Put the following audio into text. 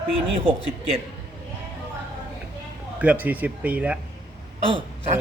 ปีนี้67 เกือบ40 ปีแล้ว เออ